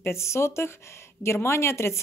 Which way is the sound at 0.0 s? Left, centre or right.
Left.